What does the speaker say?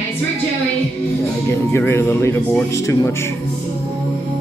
Nice work, Joey. Yeah, get rid of the leaderboards too much.